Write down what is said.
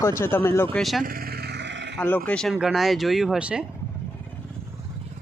છો તમે લોકેશન. આ લોકેશન ઘણાએ જોયું હશે.